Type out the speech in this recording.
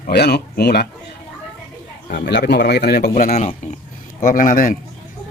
O yan oh, mumula. Malapit mo para makita nila yung pagmula ng ano. Hawak lang natin.